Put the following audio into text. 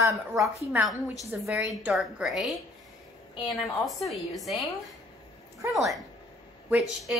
Rocky Mountain, which is a very dark gray. And I'm also using Crenoline, which